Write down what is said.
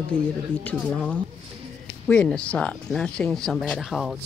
Video to be too long. We're in the socks, and I seen somebody haul.